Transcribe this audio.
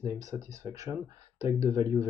name satisfaction, take the value.